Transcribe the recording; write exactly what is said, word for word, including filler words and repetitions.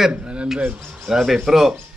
one hundred. Grabe, pero.